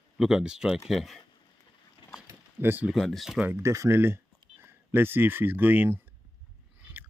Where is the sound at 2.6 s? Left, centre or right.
Right.